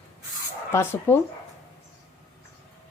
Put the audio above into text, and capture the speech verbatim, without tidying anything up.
పసుపు.